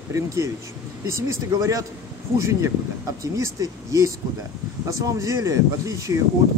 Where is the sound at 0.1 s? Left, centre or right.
Right.